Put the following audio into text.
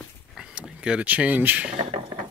Got to change.